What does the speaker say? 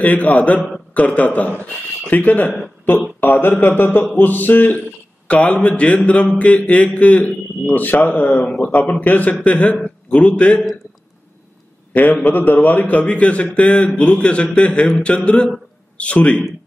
एक आदर करता था, ठीक है ना। तो आदर करता था उस काल में जैन धर्म के एक अपन कह सकते हैं गुरु थे, मतलब दरबारी कवि कह सकते हैं, गुरु कह सकते हैं, हेमचंद्र सूरी।